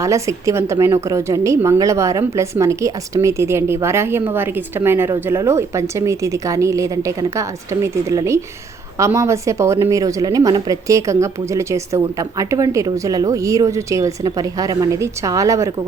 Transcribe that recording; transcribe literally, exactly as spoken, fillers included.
చాలా శక్తివంతమైన ఒక రోజు అండి. మంగళవారం ప్లస్ మనకి అష్టమి తిథి అండి. వారాహి అమ్మవారికి ఇష్టమైన రోజులలో పంచమి తిథి కానీ లేదంటే కనుక అష్టమి తిథులని, అమావాస్య పౌర్ణమి రోజులని మనం ప్రత్యేకంగా పూజలు చేస్తూ ఉంటాం. అటువంటి రోజులలో ఈ రోజు చేయవలసిన పరిహారం అనేది చాలా వరకు.